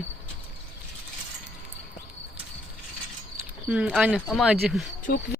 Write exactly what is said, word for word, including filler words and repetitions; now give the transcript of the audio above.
Hmm, aynı ama acı. Çok güzel.